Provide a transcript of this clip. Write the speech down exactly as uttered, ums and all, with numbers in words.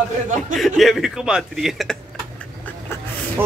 ये भी कुमातरी है।